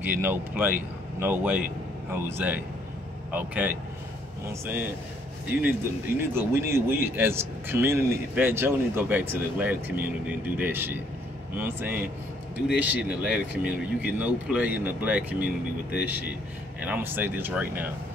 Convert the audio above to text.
Get no play. No way, Jose. Okay. You know what I'm saying? You need to go, we as community, Fat Joe need to go back to the Latin community and do that shit. You know what I'm saying? Do that shit in the Latin community. You get no play in the black community with that shit. And I'm gonna say this right now.